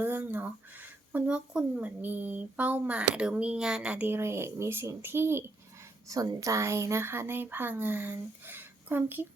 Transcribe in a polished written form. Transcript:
รื่องเนาะ มันว่าคุณเหมือนมีเป้าหมายหรือมีงานอดิเรก มีสิ่งที่ สนใจนะคะในพลังงาน ความคิด